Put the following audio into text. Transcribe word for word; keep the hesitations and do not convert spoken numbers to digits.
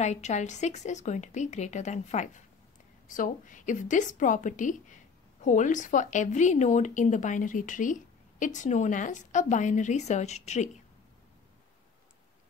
Right child six is going to be greater than five. So if this property holds for every node in the binary tree, it's known as a binary search tree.